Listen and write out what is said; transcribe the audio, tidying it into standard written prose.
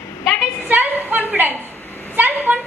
That is self-confidence. Self-confidence.